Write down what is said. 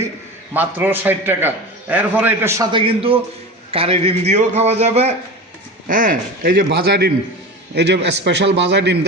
মাত্র 60 টাকা। এরপরে এটার সাথে কিন্তু কারি ডিম দিয়েও খাওয়া যাবে। হ্যাঁ, এই যে ভাজা ডিম, এই যে স্পেশাল ভাজা ডিম।